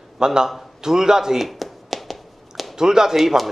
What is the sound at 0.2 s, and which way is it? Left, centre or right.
Speech, right.